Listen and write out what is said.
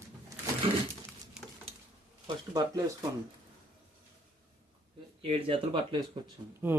First బట్టలు వేసుకోండి. 7 జతలు బట్టలు వేసుకోవచ్చు.